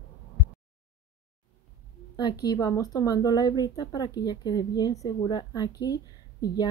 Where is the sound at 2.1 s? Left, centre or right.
Centre.